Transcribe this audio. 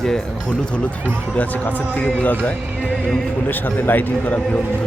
যে হলুদ হলুদ ফুল ফুটে আছে, কাছের থেকে বোঝা যায়, এবং ফুলের সাথে লাইটিং করা।